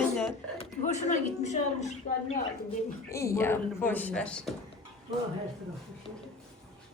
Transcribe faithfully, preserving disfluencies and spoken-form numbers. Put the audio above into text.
Aynen. Hoşuna gitmiş almış. Ben ne aldım dedim. İyi ya, boş ver. Oh, her tarafı.